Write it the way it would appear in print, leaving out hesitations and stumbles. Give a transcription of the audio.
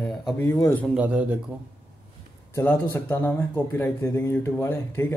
अभी वो सुन रहा था, देखो चला तो सकता ना मैं, कॉपीराइट दे देंगे यूट्यूब वाले, ठीक है।